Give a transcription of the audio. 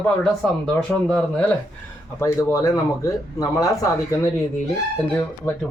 അവരുടെ സന്തോഷം എന്തായിരുന്നു അല്ലേ? അപ്പൊ ഇതുപോലെ നമുക്ക് നമ്മളാൽ സാധിക്കുന്ന രീതിയിൽ എന്ത് പറ്റും.